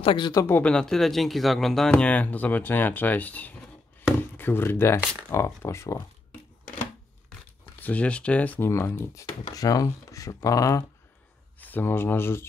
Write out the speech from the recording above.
Także to byłoby na tyle. Dzięki za oglądanie. Do zobaczenia, cześć. Kurde. O, poszło. Coś jeszcze jest? Nie ma nic. Dobrze, proszę pana. Co można rzucić?